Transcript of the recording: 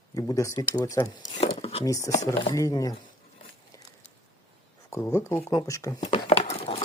І буде освітлюватися місце свердління. Вкл-викл кнопочка.